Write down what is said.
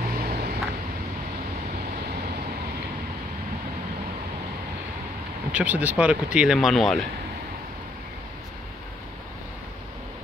Încep să dispară cutiile manuale.